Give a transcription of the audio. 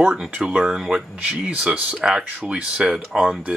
Important to learn what Jesus actually said on this.